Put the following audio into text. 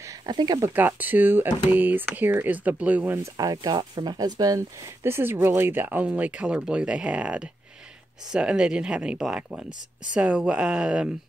I think I got two of these. Here is the blue ones I got from my husband. This is really the only color blue they had. So, and they didn't have any black ones. So,